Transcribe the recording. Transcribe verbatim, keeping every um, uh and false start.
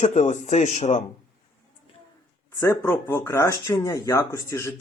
Бачите ось цей шрам? Це про покращення якості життя.